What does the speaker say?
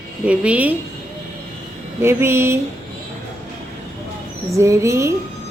Baby, baby, Jerry.